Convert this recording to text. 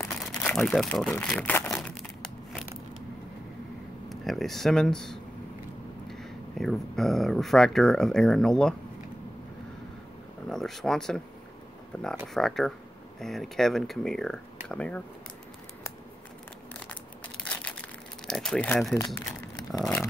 I like that photo too. Have a Simmons, a refractor of Aaron Nola, another Swanson, but not refractor, and a Kevin Kiermaier. I actually have his